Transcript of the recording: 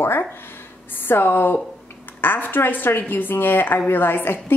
So after I started using it, I realized I think